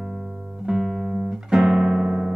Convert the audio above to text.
(no speech)